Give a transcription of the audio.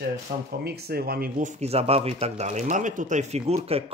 Są komiksy, łamigłówki, zabawy i tak dalej. Mamy tutaj figurkę.